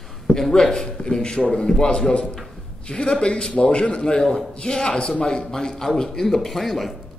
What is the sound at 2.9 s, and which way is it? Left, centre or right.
A man's voice, left.